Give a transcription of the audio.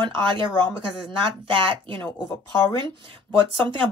all year round because it's not that, you know, overpowering, but something